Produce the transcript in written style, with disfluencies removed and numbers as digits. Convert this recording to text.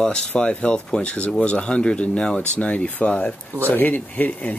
Lost 5 health points because it was 100 and now it's 95. Right. So hit and